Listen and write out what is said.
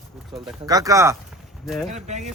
কাকা।